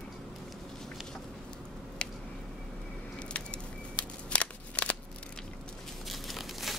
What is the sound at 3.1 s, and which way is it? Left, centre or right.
Scissors, centre.